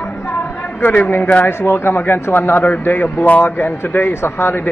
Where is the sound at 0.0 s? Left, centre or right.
Left.